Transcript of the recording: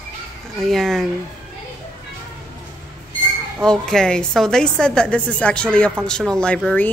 Ayan. Okay, so they said that this is actually a functional library.